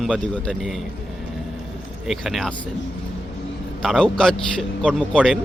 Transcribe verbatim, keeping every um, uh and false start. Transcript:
সাংবাদিকতা নিয়ে এখানে আসেন, তারাও কাজকর্ম করেন।